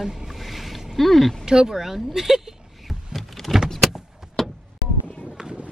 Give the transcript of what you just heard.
Toblerone.